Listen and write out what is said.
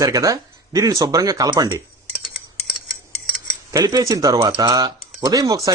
కదా, దీనిని శుభ్రంగా కలపండి. కలిపేసిన తర్వాత ఉదయం ఒకసారి.